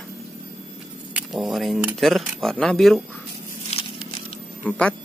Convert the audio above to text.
Power Ranger warna biru. 4.